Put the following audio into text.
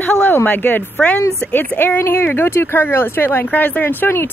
Hello, my good friends. It's Erin here, your go-to car girl at Straitline Chrysler, and showing you